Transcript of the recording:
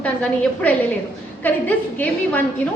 కానీ ఎప్పుడు వెళ్ళలేదు. కానీ this gave me one.